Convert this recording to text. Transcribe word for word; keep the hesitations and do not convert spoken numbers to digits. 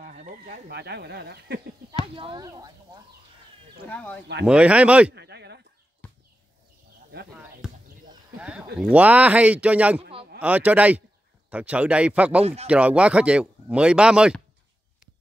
Ba trái ngoài đó rồi đó. Mười hai mươi. Quá hay cho Nhân, ờ, cho đây. Thật sự đây phát bóng rồi quá khó chịu. Mười ba mươi.